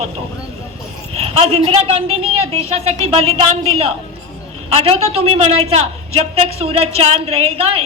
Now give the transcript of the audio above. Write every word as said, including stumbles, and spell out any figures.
होतो. आज इंदिरा गांधींनी या देशासाठी बलिदान दिलं. आठवतं, तुम्ही म्हणायचा, "जब तक सूरज चांद रहेगा."